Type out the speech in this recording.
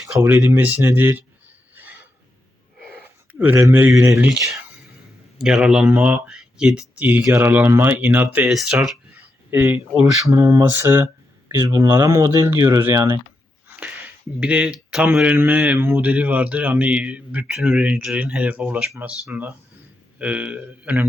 Kabul edilmesi nedir? Öğrenmeye yönelik yararlanma, inat ve ısrar oluşumunun olması. Biz bunlara model diyoruz yani. Bir de tam öğrenme modeli vardır. Yani bütün öğrencilerin hedefe ulaşmasında önemli.